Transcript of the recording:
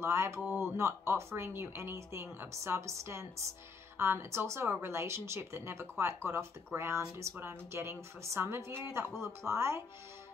Reliable, not offering you anything of substance. It's also a relationship that never quite got off the ground is what I'm getting for some of you that will apply.